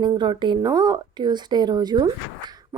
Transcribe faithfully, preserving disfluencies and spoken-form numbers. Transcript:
Routine Tuesday రోజు.